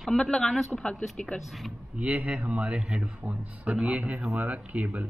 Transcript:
अब मत लगाना उसको फालतू स्टिकर्स। ये है हमारे हेडफोन्स और ये है हमारा केबल।